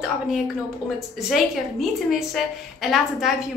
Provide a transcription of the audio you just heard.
De abonneerknop om het zeker niet te missen. En laat het duimpje.